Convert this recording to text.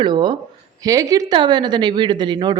ಹೇಗಿರ್ತಾವೆ ಅನ್ನೋದನ್ನ ಈ ವಿಡಿಯೋದಲ್ಲಿ ನೋಡೋಣ.